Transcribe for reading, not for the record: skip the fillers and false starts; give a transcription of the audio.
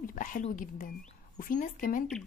بيبقى حلو جدا. وفي ناس كمان.